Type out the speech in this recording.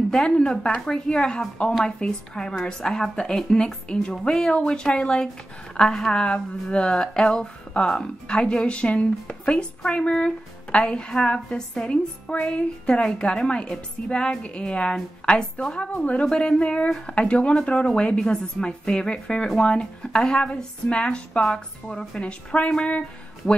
Then in the back right here, I have all my face primers. I have the NYX Angel Veil, which I like. I have the e.l.f. Hydration Face Primer. I have the setting spray that I got in my Ipsy bag, and I still have a little bit in there. I don't want to throw it away because it's my favorite, favorite one. I have a Smashbox Photo Finish Primer, which